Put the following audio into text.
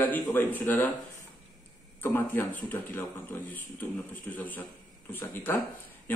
Lagi Bapak Ibu Saudara, kematian sudah dilakukan Tuhan Yesus untuk menebus dosa-dosa kita. Yang